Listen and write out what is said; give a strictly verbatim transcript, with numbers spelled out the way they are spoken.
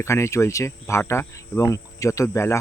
এখানে চলছে ভাটা এবং যত বেলা।